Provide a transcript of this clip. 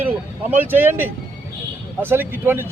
అమలు చేయండి. అసలు ఇటువంటి.